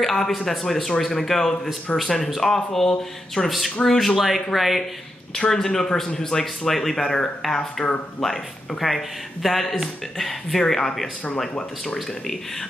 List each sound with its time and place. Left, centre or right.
0.0 s a man's voice: centre
1.9 s speech: left
2.2 s speech: centre
2.5 s a man's voice: centre
3.4 s a man's voice: centre
5.3 s a man's voice: centre
7.4 s a man's voice: centre